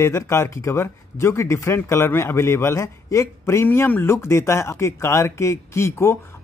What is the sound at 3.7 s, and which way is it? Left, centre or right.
Speech, left.